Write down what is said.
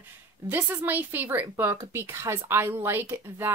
This is my favorite book because I like that.